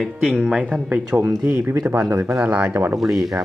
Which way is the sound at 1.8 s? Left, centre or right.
Right.